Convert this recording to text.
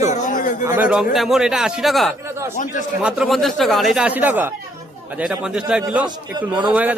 আমের রংটা এমন। এটা 80 টাকা, মাত্র 50 টাকা। আর এটা 80 টাকা। আচ্ছা, এটা 50 টাকা কিলো, একটু নরম হয়ে গেছে।